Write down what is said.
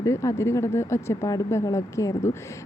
അതിന് കിടന്ന് ഒച്ചപ്പാടും ബഹളമൊക്കെ ആയിരുന്നു.